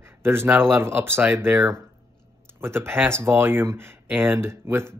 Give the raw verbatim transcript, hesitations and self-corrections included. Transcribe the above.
There's not a lot of upside there with the pass volume and with